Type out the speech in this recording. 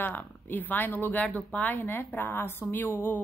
E vai no lugar do pai, né, para assumir o